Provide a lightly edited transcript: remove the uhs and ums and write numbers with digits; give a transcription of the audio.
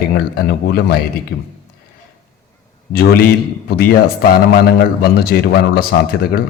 കാര്യങ്ങൾ അനുകൂലമായിരിക്കും. ജോലിയിൽ പുതിയ സ്ഥാനമാനങ്ങൾ വന്നു ചേരുവാനുള്ള സാധ്യതകൾ